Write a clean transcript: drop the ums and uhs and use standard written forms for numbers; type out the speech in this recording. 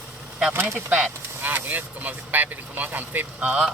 จากตรงนี้18 ตรงนี้กม18ไปถึงกม30 อ๋อ